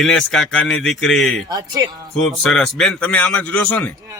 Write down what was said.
દિનેશ કાકાની દીકરી. ખૂબ સરસ. બેન, તમે આમાં જ રહ્યો છો ને?